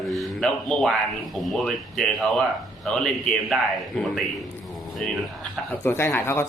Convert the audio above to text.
แล้วเมื่อวานผมก็ไปเจอเขาว่าเขาก็เล่นเกมได้ปกติไม่มีปัญหา ส่วนค่าเสียหายเขาก็